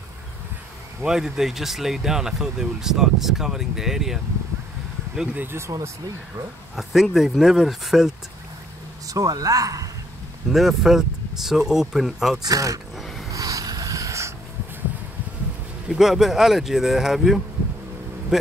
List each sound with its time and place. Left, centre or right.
1.0 s speech: centre
5.4 s speech: right
5.7 s speech: right
6.7 s speech: centre
9.0 s speech: right
10.5 s speech: centre
12.4 s speech: right
12.9 s a sound: centre
13.3 s a sound: right
15.9 s speech: centre